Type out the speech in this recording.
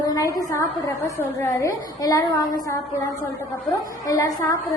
Night சாப்பிட்றப்ப சொல்றாரு, எல்லாரும் வாங்க சாப்பிடலாம்னு சொல்லிட்டுக்கப்புறம் எல்லாரும் சாப்பிட்ற.